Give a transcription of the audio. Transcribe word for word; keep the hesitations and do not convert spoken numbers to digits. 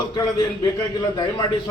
ಕೇಳೋದು ಏನು ಬೇಕಾಗಿಲ್ಲ, ದಯಮಾಡಿ.